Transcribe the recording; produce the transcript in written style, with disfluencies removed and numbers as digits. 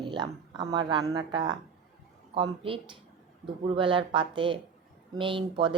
নিলাম। আমার রান্নাটা কমপ্লিট। দুপুরবেলার পাতে মেইন পদে।